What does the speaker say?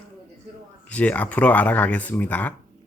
이제 앞으로 알아가겠습니다.